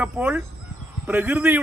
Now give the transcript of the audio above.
അപ്പോൾ പ്രകൃതിയുടെ.